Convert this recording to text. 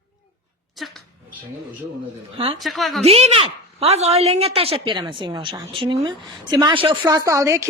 Chiq. O'shanga уже uni demak. Ha? Chiq vagon. Deyman. Hozir oilangga tashlab beraman senga o'shani, tushundingmi? Sen mana shu iflosni oldiga.